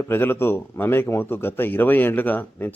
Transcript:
ప్రజలతో మమేకమవుతూ గత 20 ఏళ్లుగా నేను.